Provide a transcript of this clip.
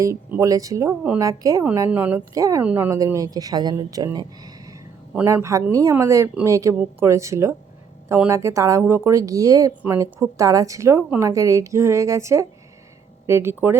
বলেছিল ওনাকে, ওনার ননদকে আর ননদের মেয়েকে সাজানোর জন্যে। ওনার ভাগ্নিই আমাদের মেয়েকে বুক করেছিল। তা ওনাকে তাড়াহুড়ো করে গিয়ে, মানে খুব তাড়া ছিল, ওনাকে রেডি হয়ে গেছে, রেডি করে।